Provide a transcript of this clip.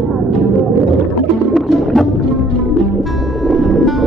(no speech)